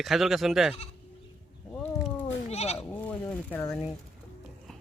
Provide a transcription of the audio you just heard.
খাইজল কাছে দে। ওই কেরা জানি।